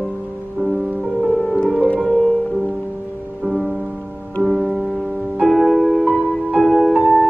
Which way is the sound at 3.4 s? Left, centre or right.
Centre.